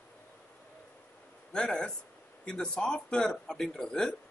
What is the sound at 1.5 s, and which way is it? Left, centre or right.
Speech, centre.